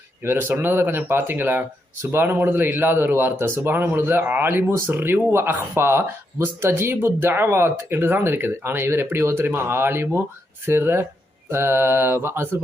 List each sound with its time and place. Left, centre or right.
0.3 s a man's voice: right
10.7 s mantra: right